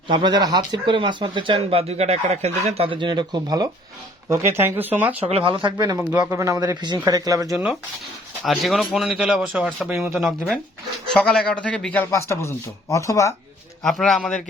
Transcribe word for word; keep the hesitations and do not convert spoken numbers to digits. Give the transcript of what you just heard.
তো আপনারা যারা হাত ছিপ করে মাছ মারতে চান বা দুই কাটা এক কাটা খেলতে চান, তাদের জন্য এটা খুব ভালো। Okay, thank you so much. সকলে ভালো থাকবেন এবং দোয়া করবেন আমাদের এই ফিশিং ফ্রাইডে ক্লাবের জন্য। আর যে কোনো পণ্য নিতে হলে অবশ্যই হোয়াটসঅ্যাপে এই মতো নক দিবেন সকাল এগারোটা থেকে বিকাল পাঁচটা পর্যন্ত, অথবা আপনারা আমাদেরকে।